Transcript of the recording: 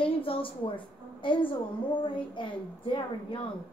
James Ellsworth, Enzo Amore, and Darren Young.